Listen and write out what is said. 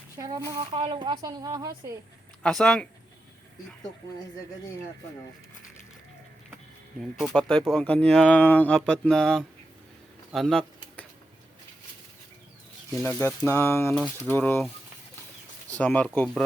Siya ra makakaalam asa ng ahas eh. Asang? Itok mo na siya ganiha ko no. Yun po, patay po ang kanyang apat na anak. Kinagat ng ano, siguro Samar Cobra.